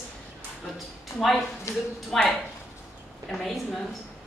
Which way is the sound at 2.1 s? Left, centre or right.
Centre.